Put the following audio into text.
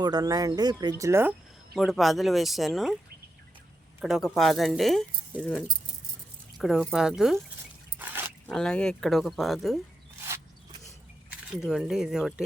3 ఉన్నాయండి ఫ్రిడ్జ్లో. 3 పాదులు వేసాను. ఇక్కడ ఒక పాదండి, ఇదిగోండి ఇక్కడ ఒక పాదు, అలాగే ఇక్కడ ఒక పాదు, ఇదిగోండి ఇది ఒకటి.